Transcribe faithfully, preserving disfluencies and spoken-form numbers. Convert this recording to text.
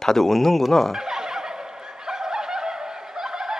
다들 웃는구나.